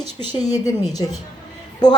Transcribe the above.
Hiçbir şey yedirmeyecek. Bu.